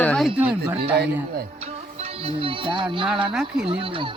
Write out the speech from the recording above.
ચાર નાળા નાખી લીમડા.